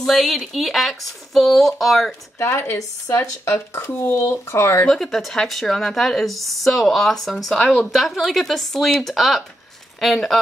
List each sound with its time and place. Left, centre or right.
0.0 s speech: centre
2.3 s speech: left
4.8 s speech: centre
7.5 s speech: centre
7.9 s speech: centre